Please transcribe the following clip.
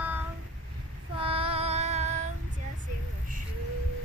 风叫醒了树。